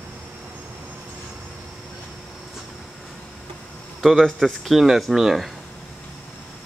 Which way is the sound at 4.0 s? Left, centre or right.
Centre.